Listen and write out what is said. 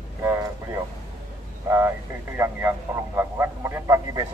Ke beliau. Nah, itu yang perlu kita lakukan. Kemudian pagi besok.